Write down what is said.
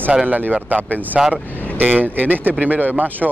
Pensar en la libertad, pensar en este 1 de mayo.